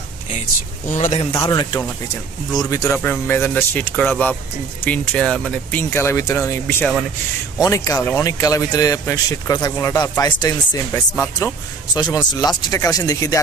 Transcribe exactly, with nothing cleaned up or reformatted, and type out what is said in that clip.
এই যে ওনারা দেখেন, দারুণ একটা ওনা পেয়েছেন ব্লুর ভিতরে আপনার ম্যাজেন্ডা শেড করা বা প্রিন্ট, মানে পিঙ্ক কালার ভিতরে অনেক বিশাল, মানে অনেক কালার, অনেক কালার ভিতরে আপনার শেড করা থাকবে ওনাটা। আর প্রাইসটা কিন্তু সেম প্রাইস, মাত্র ছয়শো পঞ্চাশ। লাস্ট একটা কালেকশন দেখিয়ে দিই।